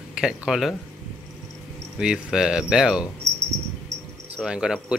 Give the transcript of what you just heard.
Cat collar with a bell. So I'm gonna put